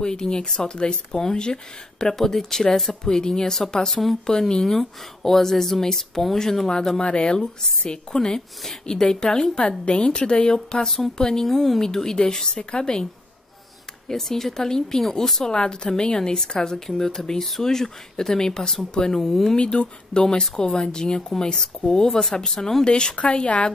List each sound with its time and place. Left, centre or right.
0.0 s a woman's voice: centre
11.4 s speech: centre
11.8 s a woman's voice: centre
14.0 s a woman's voice: centre
19.2 s a woman's voice: centre
19.5 s a woman's voice: left
22.8 s a woman's voice: left